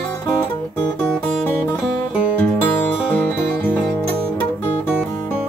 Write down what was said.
(no speech)